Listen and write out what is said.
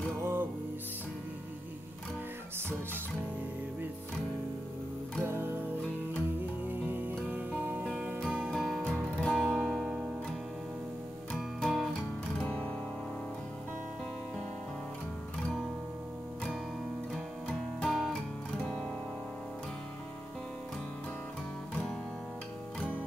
Always see such spirit through the years.